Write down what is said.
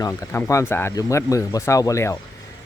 น้องก็ทำความสะอาดอยู่เมิดมือบ่เศร้าบ่แล้ว